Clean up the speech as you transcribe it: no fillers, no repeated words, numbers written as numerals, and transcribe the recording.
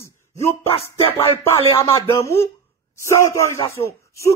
Yon pastè pral pale a madanm ou san otorizasyon. Sou.